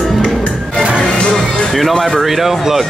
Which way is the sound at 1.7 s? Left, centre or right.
Centre.